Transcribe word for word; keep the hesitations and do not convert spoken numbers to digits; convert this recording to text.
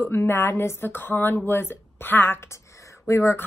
Madness. The con was packed. We were